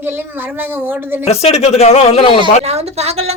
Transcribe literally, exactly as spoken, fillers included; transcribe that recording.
மருமகன் ஓடுதுன்னு. ட்ரெஸ் எடுக்கிறதுக்காக தான் வந்து நான் உங்களை நான் வந்து பார்க்கலாம்.